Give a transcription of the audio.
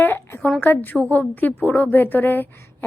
এখনকার যুগ অবধি পুরো ভেতরে।